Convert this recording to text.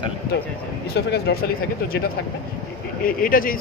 তো ইসোফেগাস ডরসালি থাকে। তো যেটা থাকবে এটা যে।